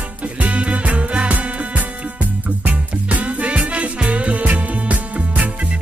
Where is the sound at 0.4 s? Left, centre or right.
Right.